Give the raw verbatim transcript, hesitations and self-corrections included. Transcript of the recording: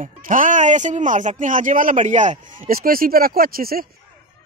हाँ ऐसे भी मार सकते हैं। हाँ ये वाला बढ़िया है, इसको इसी पे रखो अच्छे से।